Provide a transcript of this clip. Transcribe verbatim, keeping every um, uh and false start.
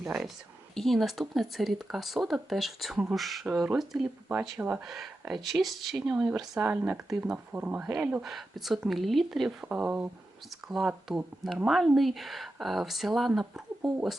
І наступне — це рідка сода, теж в цьому ж розділі побачила. Чищення універсальне, активна форма гелю, п'ятсот мілілітрів, склад тут нормальний. Взяла на пробу.